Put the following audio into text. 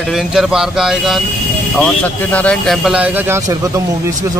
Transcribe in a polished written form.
Adventure park आएगा और Satyanarayan temple आएगा जहाँ सिर्फ तो मूवीज़ की।